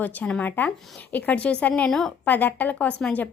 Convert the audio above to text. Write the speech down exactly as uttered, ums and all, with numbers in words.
అనమాట. ఇక్కడ చూసారు, నేను పది అట్టల కోసం అని చెప్పి.